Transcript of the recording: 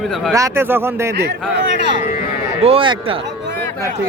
রাতে যখন দেয় দেখ বউ একটা। না, ঠিক।